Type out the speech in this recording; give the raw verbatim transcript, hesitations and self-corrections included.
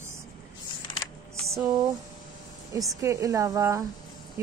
सो, इसके अलावा।